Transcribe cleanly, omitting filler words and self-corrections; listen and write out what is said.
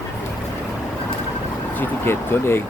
ศรีสะเกษสวนเอง